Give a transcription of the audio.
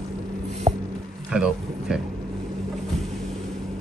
睇到，OK。